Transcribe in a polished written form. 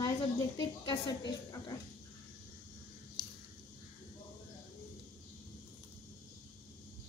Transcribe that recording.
Guys अब देखते हैं कैसा टेस्ट आता है।